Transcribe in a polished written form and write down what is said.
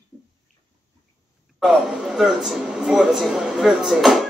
12, 13, 14, 15.